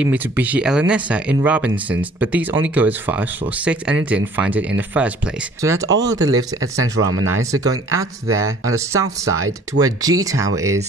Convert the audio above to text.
Mitsubishi Elenessa in Robinsons, but these only go as far as floor 6 and it didn't find it in the first place. So that's all of the lifts at Centrarama 9, so going out there on the south side to where G Tower is.